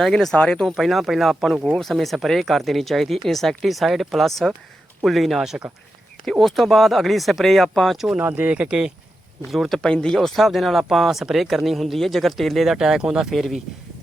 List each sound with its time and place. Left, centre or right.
0.0 s speech: centre
0.3 s speech: centre
0.6 s speech: centre
6.4 s speech: centre
8.2 s speech: right
9.5 s speech: centre
9.7 s speech: centre
10.2 s speech: centre
12.7 s speech: centre